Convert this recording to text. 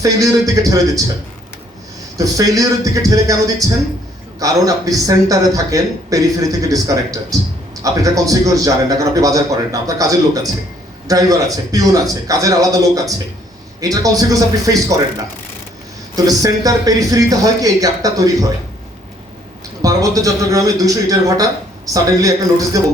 ফেলিয়ারের দিকে ঠেলে দিচ্ছেন। তো ফেলিয়ারের দিকে ঠেলে কেন দিচ্ছেন? কারণ আপনি সেন্টারে থাকেন, পেরিফেরি থেকে ডিসকানেক্টেড। আপনি এটা কনসিকুয়েন্স জানেন না, কারণ আপনি বাজার করেন না, আপনার কাজের লোক আছে, ড্রাইভার আছে, পিউন আছে, কাজের আলাদা লোক আছে। এটা কনসিকুয়েন্স আপনি ফেস করেন না। তাহলে সেন্টার পেরিফেরিতে হয় কি, এই গ্যাপটা তৈরি হয়। পার্বত্য চট্টগ্রামে 200 ইটের ভাটা সাডেনলি একটা নোটিশ দিয়ে।